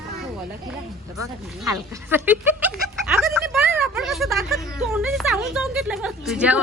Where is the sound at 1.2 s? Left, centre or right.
Centre.